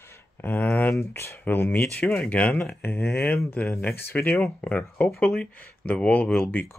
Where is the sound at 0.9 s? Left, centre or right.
Left.